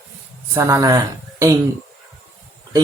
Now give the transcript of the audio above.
ဆန်ဒါလန်အိမ်